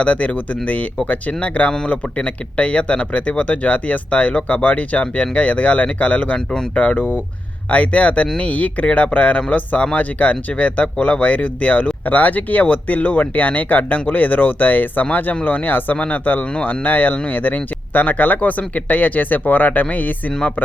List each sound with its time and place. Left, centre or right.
0.0 s speech: left